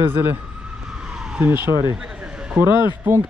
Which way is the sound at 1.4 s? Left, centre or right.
Right.